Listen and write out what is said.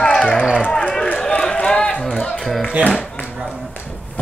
Job. All right, okay. Yeah.